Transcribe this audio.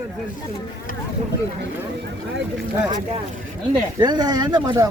என்ன மாட்டா?